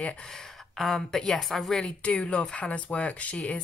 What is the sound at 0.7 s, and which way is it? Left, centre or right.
Speech, centre.